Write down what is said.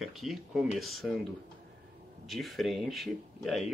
Aqui, começando de frente, e aí